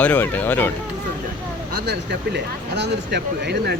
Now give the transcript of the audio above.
അവർ പോട്ടെ, അവർ പോട്ടെ. ആ സ്റ്റെപ്പില്ലേ, അതാണൊരു സ്റ്റെപ്പ്. അതിന്.